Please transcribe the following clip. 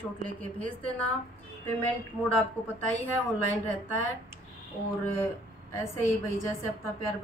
लेके भेज देना। पेमेंट मोड आपको पता ही है, ऑनलाइन रहता है। और ऐसे ही भाई जैसे अपना प्यार।